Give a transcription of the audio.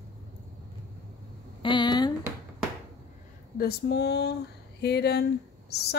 And the small hidden